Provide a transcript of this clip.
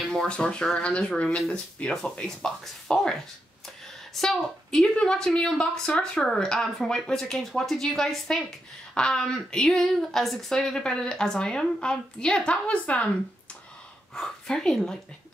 More Sorcerer, and there's room in this beautiful base box for it. So you've been watching me unbox Sorcerer from White Wizard Games. What did you guys think? Are you as excited about it as I am? Yeah, that was very enlightening.